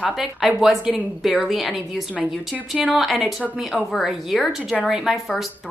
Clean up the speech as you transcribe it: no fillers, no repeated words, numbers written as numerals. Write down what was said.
Topic. I was getting barely any views to my YouTube channel, and it took me over a year to generate my first